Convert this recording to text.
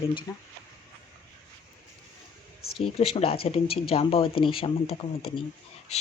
శ్రీకృష్ణుడు ఆచరించి జాంబవతిని, శమంతకవతిని.